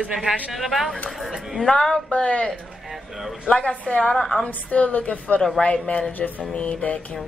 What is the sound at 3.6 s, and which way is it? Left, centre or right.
A woman's voice, left.